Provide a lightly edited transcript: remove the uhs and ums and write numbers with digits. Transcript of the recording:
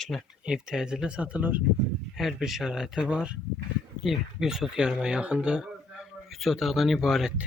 Ev təcillə satılır. Hər bir şəraiti var. Ev bir sot yarıma yaxındır. 3 otaqdan ibarətdir.